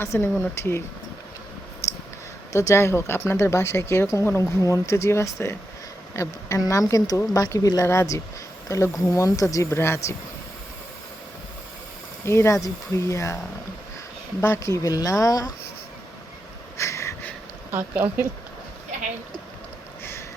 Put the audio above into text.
আসেনি কোনো ঠিক। তো যাই হোক, আপনাদের বাসায় কি এরকম কোনো ঘুমন্ত জীব আছে? এর নাম কিন্তু বাকি বিল্লা রাজীব, তাহলে ঘুমন্ত জীব রাজীব। এই রাজীব ভুইয়া, বাকি বিল্লা, আকামিল।